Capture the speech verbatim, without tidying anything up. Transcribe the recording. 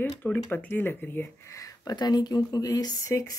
थोड़ी पतली लग रही है, पता नहीं क्यों, क्योंकि ये सिक्स।